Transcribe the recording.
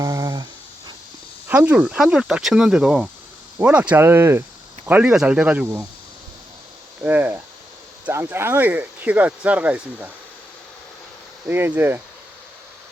한 줄, 한 줄 딱 쳤는데도 워낙 잘 관리가 잘 돼가지고, 예, 짱짱하게 키가 자라가 있습니다. 이게 이제.